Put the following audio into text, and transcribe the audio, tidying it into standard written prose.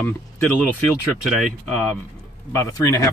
Did a little field trip today, about a 3.5